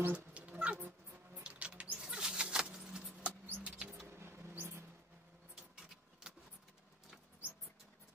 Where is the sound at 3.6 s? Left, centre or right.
Centre.